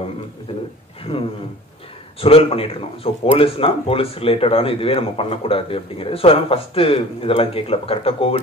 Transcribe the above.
இது சுழல் பண்ணிட்டு இருந்தோம். ஸோ போலீஸ்னா போலீஸ் ரிலேட்டடான இதுவே நம்ம பண்ணக்கூடாது அப்படிங்கிறது. ஸோ அதனால் ஃபஸ்ட்டு இதெல்லாம் கேட்கல. இப்போ கரெக்டாக கோவிட்.